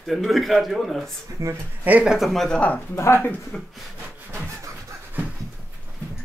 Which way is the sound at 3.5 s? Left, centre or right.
Centre.